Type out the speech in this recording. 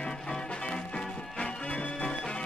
(no speech)